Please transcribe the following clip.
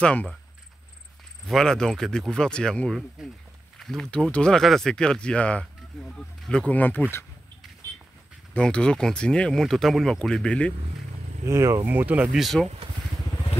Samba. Voilà donc découverte yango oyo. Toza na kati ya secteur ya Lokonga Mputu. Donc tozo continuer, omoni totamboli makolo ebele e moto na biso.